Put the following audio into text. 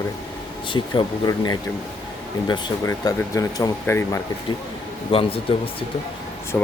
শিক্ষা উপকরণ নিয়ে আইটেম ব্যবসা করে, তাদের জন্য চমৎকার এই মার্কেটটি গুয়াংজুতে অবস্থিত। সবাই।